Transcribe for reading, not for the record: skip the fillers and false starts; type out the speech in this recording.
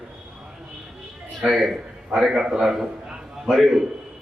అలాగే కార్యకర్తలకు మరియు.